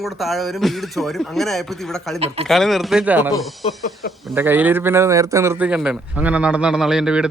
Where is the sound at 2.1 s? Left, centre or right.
Centre.